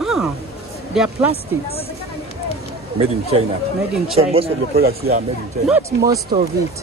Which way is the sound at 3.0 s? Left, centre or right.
Right.